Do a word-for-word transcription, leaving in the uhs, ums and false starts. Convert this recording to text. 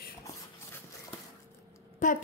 Papier.